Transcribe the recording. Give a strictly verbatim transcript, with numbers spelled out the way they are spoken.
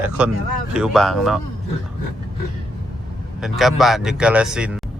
คนผิวบางเนาะ เป็นกลับบ้านอยู่กาฬสินธุ์.